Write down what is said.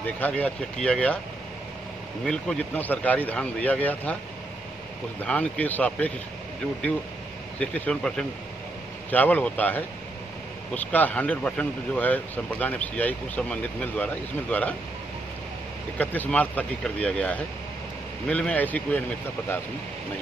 देखा गया, चेक किया गया, मिल को जितना सरकारी धान दिया गया था उस धान के सापेक्ष जो ड्यू 67% चावल होता है उसका 100% जो है संप्रदान FCI को संबंधित मिल द्वारा, इस मिल द्वारा 31 मार्च तक ही कर दिया गया है। मिल में ऐसी कोई अनियमितता प्रकाश में नहीं।